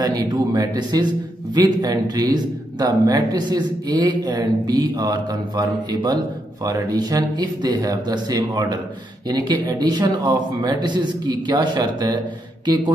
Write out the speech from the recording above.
Any two matrices with entries, the matrices A and B are conformable for addition if they have the same order. यानी कि addition of matrices की क्या शर्त है कि कोई